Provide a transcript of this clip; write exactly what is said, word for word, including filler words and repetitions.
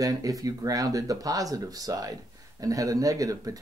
Than if you grounded the positive side and had a negative potential.